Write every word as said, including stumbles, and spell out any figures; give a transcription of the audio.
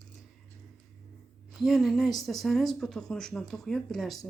Yəni nə istəsəniz bu toxunuşla toxuya bilərsiniz.